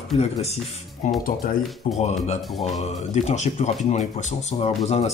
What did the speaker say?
Plus agressif, on monte en taille pour déclencher plus rapidement les poissons sans avoir besoin d'un